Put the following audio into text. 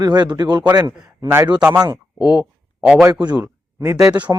হয়ে দুটি গোল করেন নাইডু তামাং ও অভয় কুজুর। নির্ধারিত সময়।